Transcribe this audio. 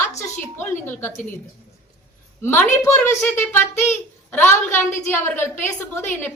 ராட்சசி போல் நீங்கள் கத்தினீர்கள். மணிப்பூர் விஷயத்தை பத்தி ராகுல் காந்திஜி அவர்கள் பேசும்போது என்னை